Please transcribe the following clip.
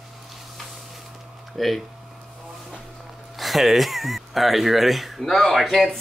Hey. Hey. All right, you ready? No, I can't.